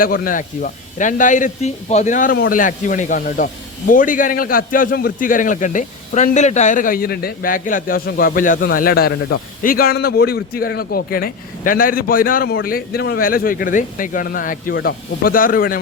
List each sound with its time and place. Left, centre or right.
0.0 s speech: left